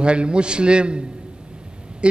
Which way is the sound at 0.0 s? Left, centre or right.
Right.